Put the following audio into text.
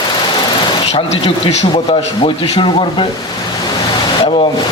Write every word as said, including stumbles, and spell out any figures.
শান্তি চুক্তির সুবাতাস বইতে শুরু করবে এবং।